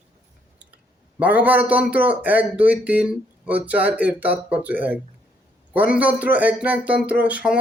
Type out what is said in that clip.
বাঘবরতন্ত্র 1, 2, 3 ও 4 এর তাৎপর্য 1। গণতন্ত্র, একনায়কতন্ত্র,